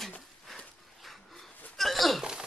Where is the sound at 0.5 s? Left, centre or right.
Centre.